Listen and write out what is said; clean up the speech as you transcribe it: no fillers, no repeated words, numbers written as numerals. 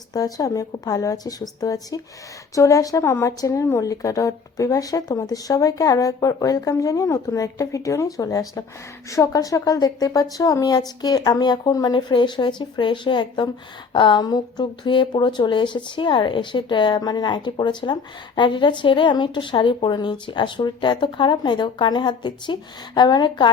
সুস্থ আছো। আমিও খুব ভালো আছি, সুস্থ আছি। চলে আসলাম আমার চ্যানেল মল্লিকা.বিবাসে। তোমাদের সবাইকে আরও একবার welcome জানিয়ে নতুন একটা ভিডিও নিয়ে চলে আসলাম। সকাল সকাল দেখতে পাচ্ছ আমি এখন মানে ফ্রেশ হয়েছি, ফ্রেশ হয়ে একদম মুখ টুক ধুয়ে পুরো চলে এসেছি। আর এসে মানে নাইটি পরেছিলাম, নাইটিটা ছেড়ে আমি একটু শাড়ি পরে নিয়েছি। আর শরীরটা এত খারাপ নাই, দেখো কানে হাত দিচ্ছি, আর মানে।